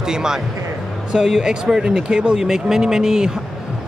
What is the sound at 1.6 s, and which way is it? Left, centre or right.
A man's voice, centre.